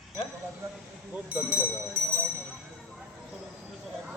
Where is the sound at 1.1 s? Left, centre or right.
Right.